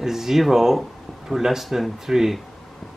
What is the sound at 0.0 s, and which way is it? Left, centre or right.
Speech, centre.